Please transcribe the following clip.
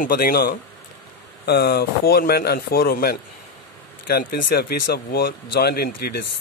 பார்த்தீங்கன்னா, 4 men and 4 women can finish a piece of work joined in 3 days.